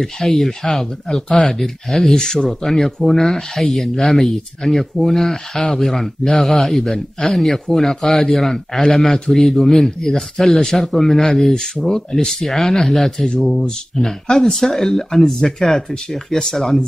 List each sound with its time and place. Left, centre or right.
0.0 s speech: centre
2.1 s a man's voice: centre
2.6 s a man's voice: centre